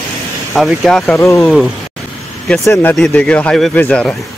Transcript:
अभी क्या करूँ, कैसे नदी देखे, हाईवे पे जा रहा है।